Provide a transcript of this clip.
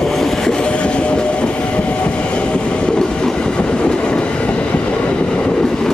(no speech)